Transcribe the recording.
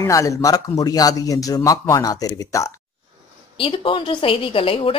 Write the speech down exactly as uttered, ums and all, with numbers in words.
வாழ்நாளில் மறக்க முடியாது என்று மக்வானா தெரிவித்தார். இதுபோன்ற செய்திகளை உடன்.